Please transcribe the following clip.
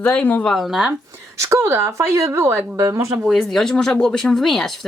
Zdejmowalne. Szkoda, fajnie by było, jakby można było je zdjąć, można byłoby się wymieniać w tym.